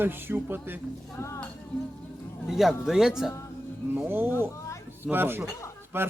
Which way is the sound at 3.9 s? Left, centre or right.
Right.